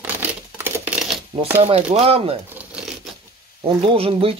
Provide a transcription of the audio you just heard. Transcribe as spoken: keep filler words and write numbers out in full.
Но самое главное, он должен быть.